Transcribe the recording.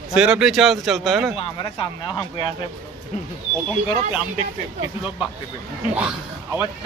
शेर अपनी चाल से चलता है ना। वो हमारे सामने आओ, हमको यहाँ से ओपन करो, फिर हम देखते हैं कैसे लोग भागते, फिर आवाज।